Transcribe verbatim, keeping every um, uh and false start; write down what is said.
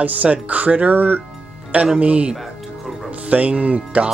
I said critter, enemy, thing, guy.